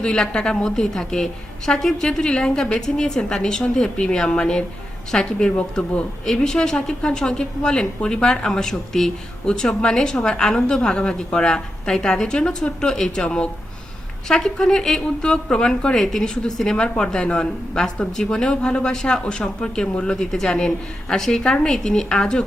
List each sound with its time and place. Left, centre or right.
0.0 s a woman's voice: centre
16.0 s a woman's voice: centre